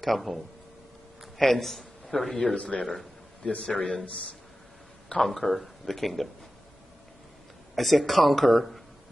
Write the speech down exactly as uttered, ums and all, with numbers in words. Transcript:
Come home. Hence, thirty years later, the Assyrians conquer the kingdom. I say conquer.